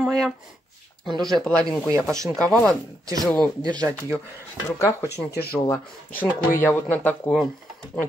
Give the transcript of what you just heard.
Моя. Вот уже половинку я пошинковала. Тяжело держать ее в руках, очень тяжело. Шинкую я вот на такую.